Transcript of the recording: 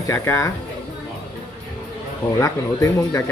Chả cá. Hồ Lắk là nổi tiếng món chả cá.